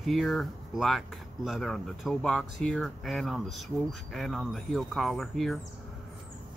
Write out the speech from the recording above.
Here, black leather on the toe box here, and on the swoosh, and on the heel collar here.